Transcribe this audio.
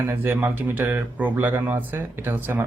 এখানে যে মাল্টিমিটারের প্রোব লাগানো আছে, এটা হচ্ছে আমার